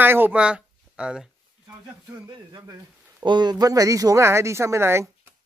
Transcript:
Hai hộp mà. À đây. Ôi, vẫn phải đi xuống à hay đi sang bên này anh?